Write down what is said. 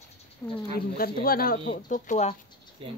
อิ่มกันทั่วนะ ทุกตัว